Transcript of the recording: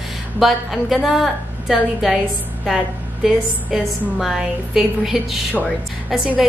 But I'm gonna tell you guys that this is my favorite short. As you guys